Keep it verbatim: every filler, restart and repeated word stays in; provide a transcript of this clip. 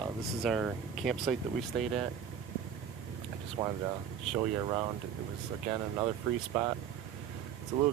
Uh, this is our campsite that we stayed at. I just wanted to show you around. It was, again, another free spot. It's a little